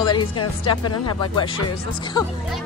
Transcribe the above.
That he's going to step in and have wet shoes. Let's go.